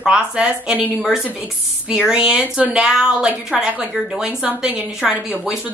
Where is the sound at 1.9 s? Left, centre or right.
Centre.